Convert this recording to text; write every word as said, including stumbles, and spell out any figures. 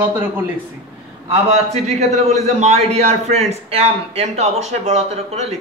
হাতের অক্ষর লিখছি। আবার চিঠির ক্ষেত্রে বলি যে my dear friends, M, এমটা অবশ্যই বড় হাতের অক্ষরে।